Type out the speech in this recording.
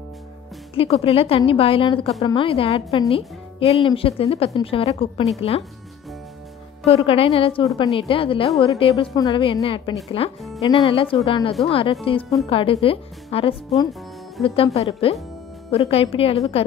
இட்லி கொப்பரையில் தண்ணி பாயிலானதுக்கப்புறமா இதை ஆட் பண்ணி 7 நிமிஷத்துலேருந்து 10 நிமிஷம் வரை குக் பண்ணிக்கலாம். இப்போ ஒரு கடாய் நல்லா சூடு பண்ணிவிட்டு அதில் 1 டேபிள் ஸ்பூன் அளவு எண்ணெய் ஆட் பண்ணிக்கலாம். எண்ணெய் நல்லா சூடானதும் அரை டீஸ்பூன் கடுகு, அரை ஸ்பூன் உளுத்தம் பருப்பு, ஒரு கைப்பிடி அளவு.